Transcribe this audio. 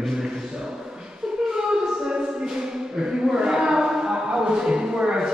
Do that yourself. No, just asking. If you were, I would say, if you were, I'd